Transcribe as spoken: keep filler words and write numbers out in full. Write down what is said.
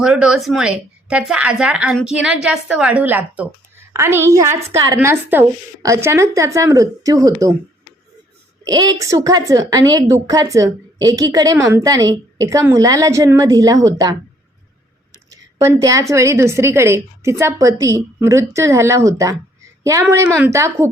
ओव्हरडोसमुळे त्याचा आजार आणखीनच जास्त वाढू लागतो आणि ह्याच कारणास्तव अचानक त्याचा मृत्यू होतो. एक सुखाचं आणि एक दुःखाचं. एकीकडे ममताने एका मुलाला जन्म दिला होता, पण त्याचवेळी दुसरीकडे तिचा पती मृत्यू झाला होता. यामुळे ममता खूप.